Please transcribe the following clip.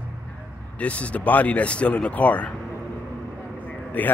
This is the body that's still in the car. They